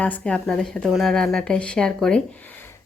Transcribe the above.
আজকে আপনাদের সাথে ওনার রান্নাটাই শেয়ার করি।